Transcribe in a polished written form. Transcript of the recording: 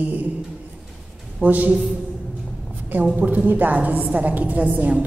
Hoje é a oportunidade de estar aqui trazendo.